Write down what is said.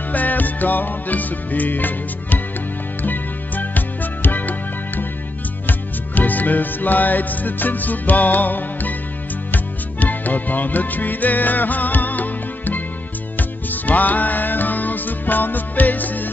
Fast all disappear. The Christmas lights, the tinsel balls, upon the tree they're hung. The smiles upon the faces.